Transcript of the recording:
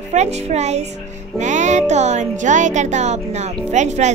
French fries. मैं तो enjoy करता हूँ अपना फ्रेंच फ्राइज।